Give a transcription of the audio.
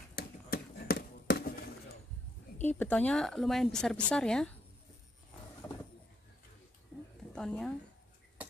Ini betonnya lumayan besar-besar ya. Betonnya.